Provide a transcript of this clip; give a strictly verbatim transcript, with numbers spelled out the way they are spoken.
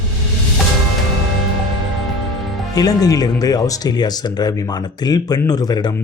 இலங்கையிலிருந்து ஆஸ்திரேலியா சென்ற விமானத்தில் பெண் ஒருவரிடம்.